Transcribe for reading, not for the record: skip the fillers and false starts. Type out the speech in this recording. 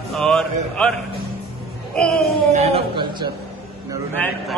और Man of culture. Man.